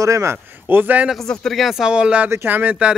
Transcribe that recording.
So'rayman. O'zlaringni qiziqtirgan savollarni kommentariy.